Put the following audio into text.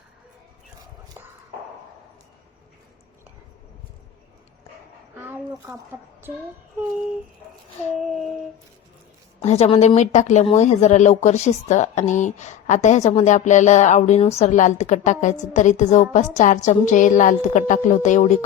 ह्याच्यामध्ये मीठ टाकल्यामुळे हे जरा लवकर शिजतं. आणि आता ह्याच्यामध्ये आपल्याला आवडीनुसार लाल तिखट टाकायचं. तर इथं जवळपास 4 चमचे लाल तिखट टाकलं होतं. एवढी.